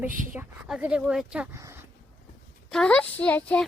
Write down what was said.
몇 시죠? 아, 그리고 저 5시에 제